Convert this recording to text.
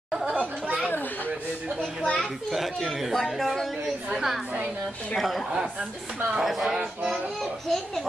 Be back in here. What, darling? I didn't say nothing. I'm just smiling.